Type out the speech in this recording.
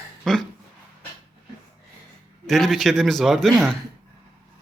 Deli bir kedimiz var, değil mi?